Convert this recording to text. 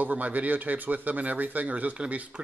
Over my videotapes with them and everything, or is this going to be pretty